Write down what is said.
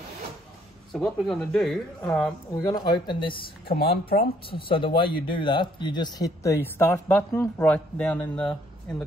So what we're going to do, we're going to open this command prompt. So the way you do that, you just hit the start button right down in the